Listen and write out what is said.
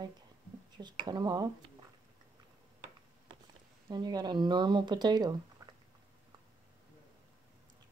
Just cut them off. Then you got a normal potato.